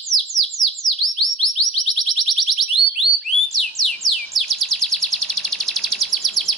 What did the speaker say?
(no speech)